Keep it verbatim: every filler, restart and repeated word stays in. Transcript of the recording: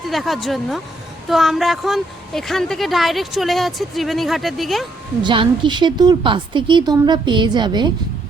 দেখার জন্য। তো আমরা এখন এখান থেকে ডাইরেক্ট চলে যাচ্ছি ত্রিবেণী ঘাটের দিকে। জানকী সেতুর পাশ থেকেই তোমরা পেয়ে যাবে।